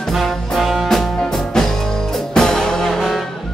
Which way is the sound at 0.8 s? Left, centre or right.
Centre.